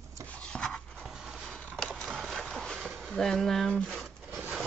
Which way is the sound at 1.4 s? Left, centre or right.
Centre.